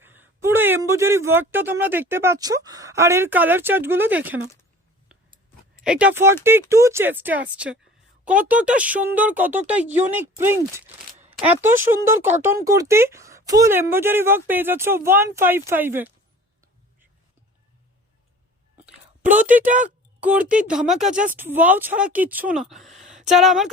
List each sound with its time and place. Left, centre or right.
0.0 s speech: centre
5.8 s speech: centre
19.6 s speech: right
20.5 s speech: centre